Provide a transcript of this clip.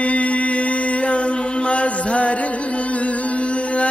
عن مظهر.